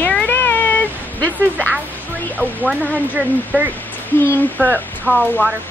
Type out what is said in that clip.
Here it is. This is actually a 113-foot tall waterfall.